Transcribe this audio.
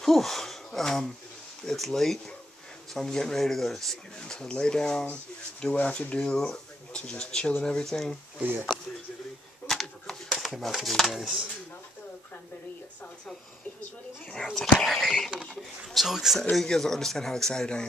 Whew. It's late, so I'm getting ready to go to lay down, do what I have to do, to just chill and everything. But yeah, came out today, guys. Came out today. I'm so excited. You guys don't understand how excited I am.